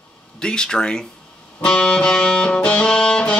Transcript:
D string.